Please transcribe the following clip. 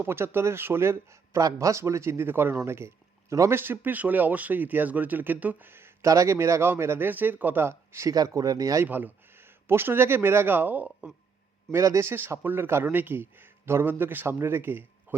1975-এর শোলের প্রাগভাস বলে চিহ্নিত করেন অনেকে। রমেশ সিপ্পির শোলে অবশ্যই ইতিহাস গড়েছিল, কিন্তু তার আগে মেরা গাঁও মেরা দেশের কথা স্বীকার করে নেওয়াই ভালো। প্রশ্ন জাগে, মেরা গাঁও মেরা দেশের সাফল্যের কারণে কি ধর্মেন্দ্রকে সামনে রেখে?